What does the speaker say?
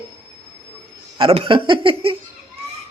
अरे.